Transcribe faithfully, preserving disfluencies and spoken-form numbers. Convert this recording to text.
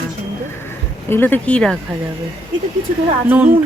এগুলোতে কি রাখা যাবে? এটা কিছু ধরো নুন।